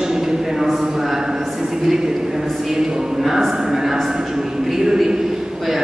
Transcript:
Učenike prenosila senzibilitet prema svijetu oko nas, prema nasljeđu i prirodi koja